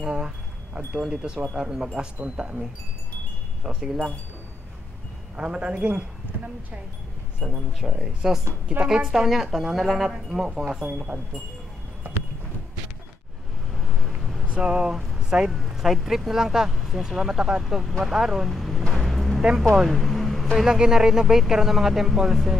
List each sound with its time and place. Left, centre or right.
0.0 s wind chime: centre
1.1 s speech: centre
3.6 s speech: centre
5.3 s speech: right
7.5 s speech: centre
13.7 s vehicle: centre
14.5 s speech: right; by 18.9 s centre
18.9 s a sound: centre
19.9 s vehicle: centre
20.5 s speech: centre